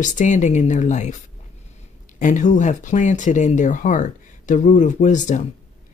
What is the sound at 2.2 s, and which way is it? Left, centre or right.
Speech, left.